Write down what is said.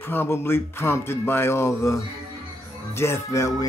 Probably prompted by all the death that we